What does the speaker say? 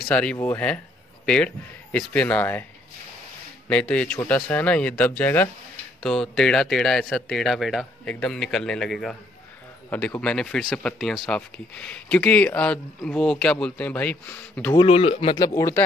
सारी वो है पेड़, इस पे ना आए, नहीं तो ये छोटा सा है ना, ये दब जाएगा तो टेढ़ा टेढ़ा ऐसा टेढ़ा वेढ़ा एकदम निकलने लगेगा। और देखो मैंने फिर से पत्तियां साफ की, क्योंकि वो क्या बोलते हैं भाई, धूल उल मतलब उड़ता।